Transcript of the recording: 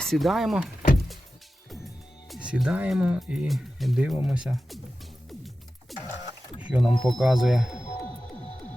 Сідаємо. Сідаємо і дивимося, що нам показує.